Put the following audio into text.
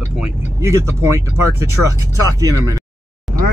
The point. You get the point to park the truck. Talk to you in a minute. All right.